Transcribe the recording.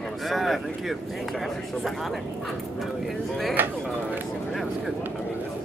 Yeah, thank you. Thank you. It's an honor. It was very cool. Yeah, it was good. I mean, this is.